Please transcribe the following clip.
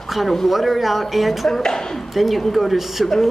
Kind of watered out Antwerp. Then you can go to Ceru.